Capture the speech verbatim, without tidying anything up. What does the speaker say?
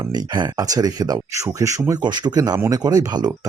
নেই। হ্যাঁ, আচ্ছা রেখে দাও। সুখের সময় কষ্টকে না মনে করাই ভালো।